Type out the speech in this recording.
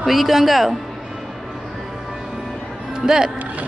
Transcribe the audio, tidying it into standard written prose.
Where you going to go? Look.